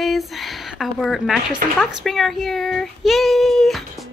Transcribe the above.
Our mattress and box spring are here. Yay!